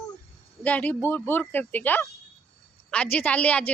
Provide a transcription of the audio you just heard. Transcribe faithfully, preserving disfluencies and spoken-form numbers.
गाडी bore bore करते का? आजी चालली आजी.